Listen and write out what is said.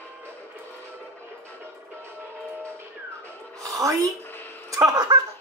はい。